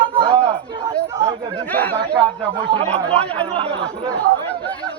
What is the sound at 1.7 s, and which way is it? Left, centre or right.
Speech, centre.